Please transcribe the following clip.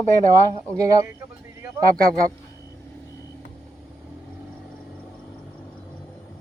เป็นไงวะโอเคครับ ครับครับครับ